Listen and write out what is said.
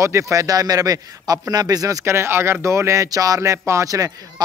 बहुत ही फ़ायदा है मेरे भाई। अपना बिजनेस करें, अगर 2 लें, 4 लें, 5 लें।